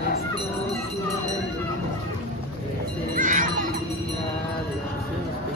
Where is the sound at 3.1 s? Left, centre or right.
Right.